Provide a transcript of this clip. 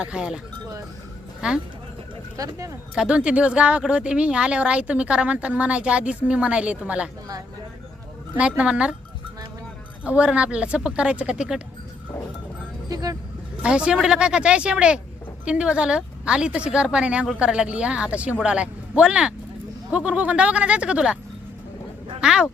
खायला. हा. करते ना. का 2-3 दिवस गावाकडे होते मी, आल्यावर आई तुम्ही करा म्हणता, म्हणायच्या आधीच मी म्हणायले तुम्हाला. नाही. नाहीत ना म्हणणार? नाही म्हणणार. वरण आपल्याला सपक करायचं का तिखट? तिकट. अरे शेंबडीला काय खायचं आहे? शेंबडे, 3 दिवस झालं आली तशी गार पाण्याने आंघोळ करायला लागली. हा, आता शेंबूड आलाय. बोल ना. खोकून खोकून दवाखान्यात जायचं का तुला? आव.